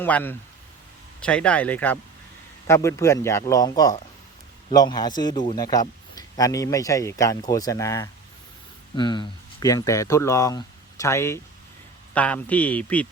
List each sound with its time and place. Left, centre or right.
0.0 s speech: centre